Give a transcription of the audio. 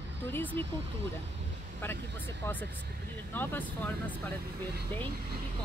Turismo e cultura, para que você possa descobrir novas formas para viver bem e com